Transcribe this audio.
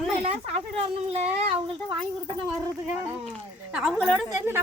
நம்ம எல்லாரும் சாப்பிட்டுட்டு வரணும்ல, அவங்கள்ட்ட வாங்கி கொடுத்து நான் வர்றதுக்கு அவங்களோட சேர்ந்து.